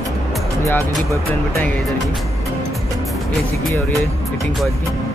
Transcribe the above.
ये आगे की पाइपलाइन बिठाएंगे इधर की एसी की और ये हीटिंग कॉइल की।